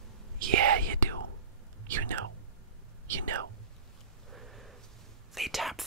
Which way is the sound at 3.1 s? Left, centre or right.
Right.